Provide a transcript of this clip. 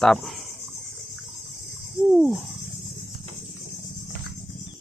Mantap.